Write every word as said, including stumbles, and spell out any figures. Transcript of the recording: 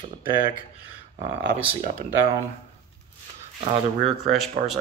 For the back, uh, obviously up and down. Uh, the rear crash bars.